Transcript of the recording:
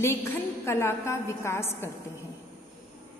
लेखन कला का विकास करते हैं।